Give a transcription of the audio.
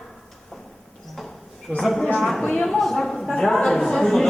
Що, запрошую. Дякуємо. Дякую.